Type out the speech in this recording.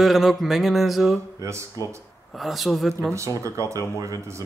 Kleuren ook mengen en zo. Yes, klopt. Ah, dat is wel vet, man. Wat ik persoonlijk ook altijd heel mooi vind, is de